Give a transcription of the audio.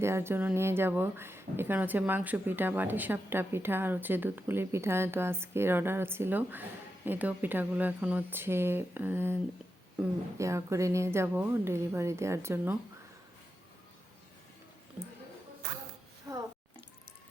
দেওয়ার জন্য নিয়ে যাব। এখানে হচ্ছে মাংস পিঠা, পাটি সাপটা পিঠা আর হচ্ছে দুধপুলি পিঠা। তো আজকের অর্ডার ছিল। এই তো পিঠাগুলো এখন হচ্ছে ইয়া করে নিয়ে যাব ডেলিভারি দেওয়ার জন্য।